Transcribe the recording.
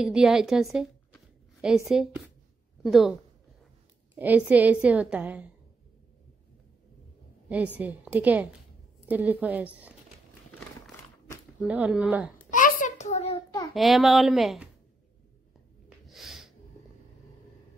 लिख दिया है अच्छा से, ऐसे दो, ऐसे ऐसे होता है, ऐसे, ठीक है। चल लिखो एस। ᱚᱞ ᱢᱮ ᱢᱟ᱾ ऐसे थोड़े होता है। ᱦᱮᱸ ᱢᱟ ᱚᱞ ᱢᱮ।